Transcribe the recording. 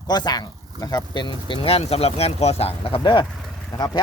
ก่อสร้างนะครับเป็นงานสำหรับงานก่อสร้างนะครับเด้อนะครับ